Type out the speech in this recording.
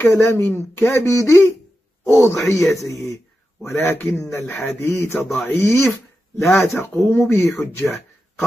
من كبد أضحيته، ولكن الحديث ضعيف لا تقوم به حجة.